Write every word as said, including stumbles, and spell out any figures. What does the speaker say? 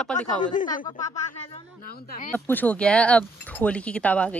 चप्पल दिखाओ। सब कुछ हो गया है, अब होली की किताब आ गई।